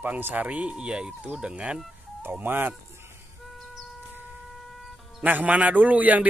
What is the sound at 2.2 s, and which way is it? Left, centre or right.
Speech, right.